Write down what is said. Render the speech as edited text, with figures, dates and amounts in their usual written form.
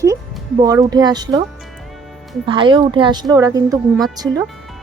বর উঠে আসলো, ভাইও উঠে আসলো, ওরা কিন্তু ঘুমাচ্ছিল।